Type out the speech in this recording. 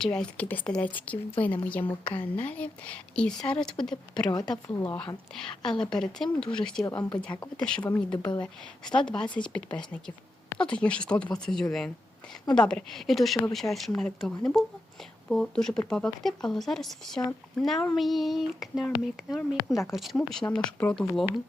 Привітки, пістолетики, ви на моєму каналі. І зараз буде прота влога. Але перед цим дуже хотіла вам подякувати, що ви мені добили 120 підписників. Ну, точніше, 121. Ну добре, я дуже вибачаю, що мене так довго не було, бо дуже пропав актив, але зараз все нормік, нормік, нормік. Ну так, коротше, тому починаємо нашу проту влогу.